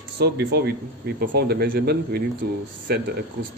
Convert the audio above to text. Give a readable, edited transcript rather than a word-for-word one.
So before we perform the measurement, we need to set the